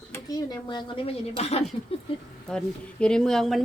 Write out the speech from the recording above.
เมื่อกี้อยู่ในเมืองตอนนี้มาอยู่ในบ้าน ตอนอยู่ในเมืองมัน